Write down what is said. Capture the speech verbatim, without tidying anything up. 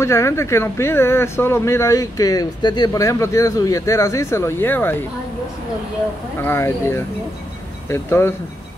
Mucha gente que no pide, solo mira ahí que usted tiene, por ejemplo, tiene su billetera así, se lo lleva y... Ay, yo se lo llevo, pues. Ay, Dios. Entonces...